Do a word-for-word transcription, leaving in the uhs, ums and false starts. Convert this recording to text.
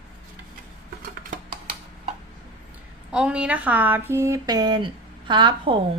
องค์นี้นะคะพี่เป็นพระผง